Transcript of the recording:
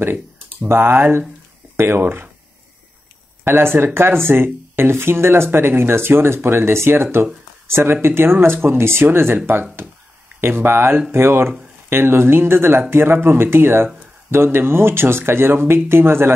Baal Peor. Al acercarse el fin de las peregrinaciones por el desierto, se repitieron las condiciones del pacto. En Baal Peor, en los lindes de la tierra prometida, donde muchos cayeron víctimas de la